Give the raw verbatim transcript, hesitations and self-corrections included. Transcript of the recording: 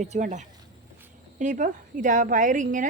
വെച്ചു കണ്ട. ഇനിയിപ്പോൾ ഇതാ പയറിങ്ങനെ.